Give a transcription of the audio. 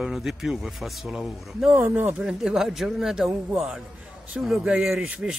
Di più per fare questo lavoro? No, no, prendeva la giornata uguale, solo che eri speciale.